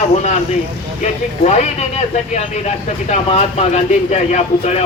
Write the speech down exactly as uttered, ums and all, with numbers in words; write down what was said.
होणार नाही याची ग्वाही देण्यासाठी आम्ही राष्ट्रपिता महात्मा गांधींच्या या पुतळ्या.